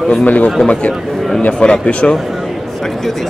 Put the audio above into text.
Το δούμε λίγο ακόμα και μια φορά πίσω.